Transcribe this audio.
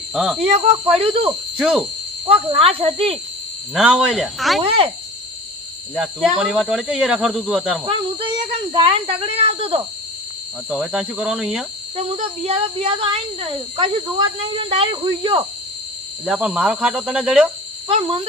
હા. અહીંયા કોક પડ્યું તું. શું? કોક લાશ હતી. ના હોય લ્યા. ઓએ. લ્યા, તું પણ એવા ટોળે છે એ રખડતું તું અત્યારમાં. પણ હું તો અહીંયા કન ગાયન તગડીને આવતો હતો. હા, તો હવે તાન શું કરવાનું અહીંયા? તે હું તો બિયારો બિયારો આઈને કશું જોવા જ નહીં ગયો, ડાયરેક્ટ હુઈ ગયો. એટલે પણ મારો ખાટો તને જડ્યો? પણ મન.